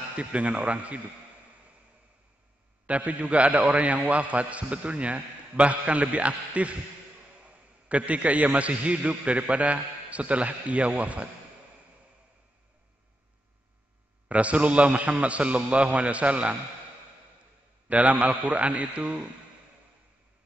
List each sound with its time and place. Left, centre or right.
0.1 s a man's voice: right
2.9 s a man's voice: right
14.3 s a man's voice: right
17.8 s a man's voice: right